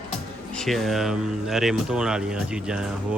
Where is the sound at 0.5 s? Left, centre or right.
Centre.